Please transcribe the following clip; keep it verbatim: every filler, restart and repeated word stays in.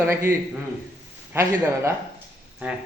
নাকি? হুম। হাসি দেন না। হ্যাঁ।